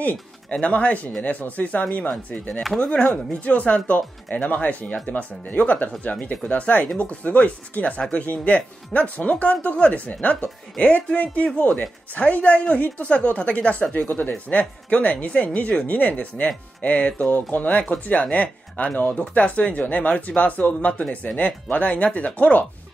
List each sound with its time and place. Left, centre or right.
0.0 s speech: left